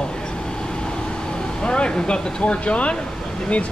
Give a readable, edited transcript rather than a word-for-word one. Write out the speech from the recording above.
All right, we've got the torch on. It needs